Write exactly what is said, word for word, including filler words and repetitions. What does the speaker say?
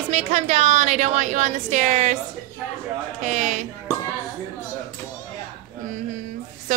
May come down. I don't want you on the stairs. Okay. Mm-hmm. So.